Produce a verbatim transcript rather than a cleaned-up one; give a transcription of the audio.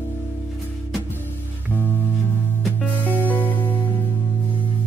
(no speech)